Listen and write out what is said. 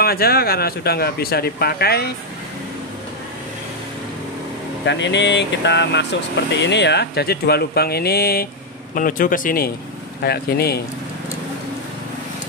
Aja karena sudah nggak bisa dipakai. Dan ini kita masuk seperti ini ya. Jadi dua lubang ini menuju ke sini kayak gini.